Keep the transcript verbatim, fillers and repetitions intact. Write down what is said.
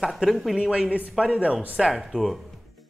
Tá tranquilinho aí nesse paredão, certo?